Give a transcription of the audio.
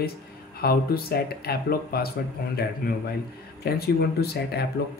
How to set AppLock password on Redmi mobile. Friends, you want to set AppLock